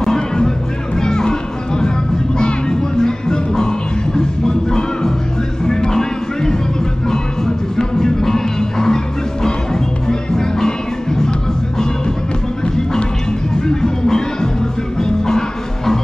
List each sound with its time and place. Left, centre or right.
0.0 s music: centre
2.3 s music: left
12.6 s music: centre